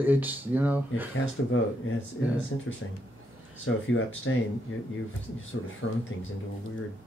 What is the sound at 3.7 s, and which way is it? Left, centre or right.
Speech, left.